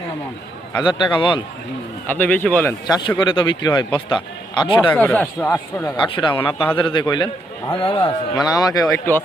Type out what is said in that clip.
1000 টাকা মন? আপনি বেশি বলেন, 400 করে তো বিক্রি হয় বস্তা, 800 টাকা করে। 800 টাকা। 800 টাকা মন। আপনি হাজারে যে কইলেন, হাজারও আছে। মানে আমাকে একটু।